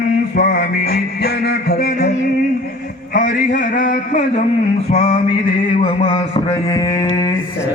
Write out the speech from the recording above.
స్వామి నిత్యనర్తనం హరిహరాత్మజం స్వామి దేవమాశ్రయే.